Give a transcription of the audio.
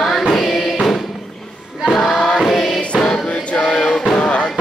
गाहे सब जय।